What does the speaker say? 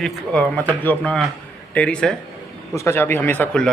मतलब जो अपना टेरिस है उसका चाबी हमेशा खुला।